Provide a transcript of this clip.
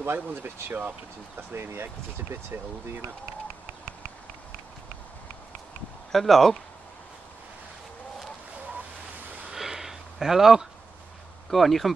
The white one's a bit sharp, but that's nearly because it's a bit older, you know. Hello. Hello. Go on, you can.